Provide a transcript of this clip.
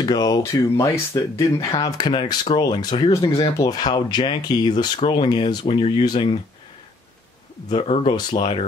Ago to mice that didn't have kinetic scrolling. So here's an example of how janky the scrolling is when you're using the Ergoslider.